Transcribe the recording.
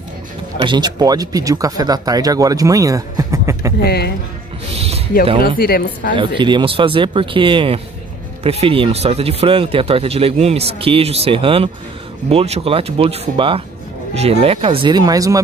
A gente pode pedir o café da tarde agora de manhã. É. E é o que nós iremos fazer. É o que iríamos fazer porque preferimos torta de frango, tem a torta de legumes, queijo serrano, bolo de chocolate, bolo de fubá, geleia caseira e mais uma.